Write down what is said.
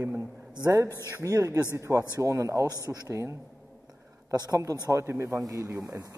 Selbst schwierige Situationen auszustehen, das kommt uns heute im Evangelium entgegen.